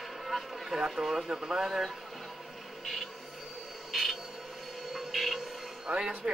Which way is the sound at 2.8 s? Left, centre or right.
Centre.